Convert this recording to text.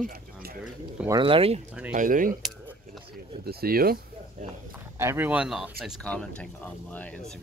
Good morning, Larry. Morning. How are you doing? Good to see you. Good to see you. Yeah. Everyone is commenting on my Instagram.